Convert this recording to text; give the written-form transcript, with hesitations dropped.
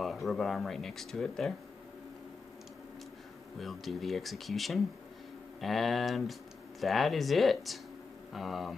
Robot arm right next to it there. We'll do the execution, and that is it.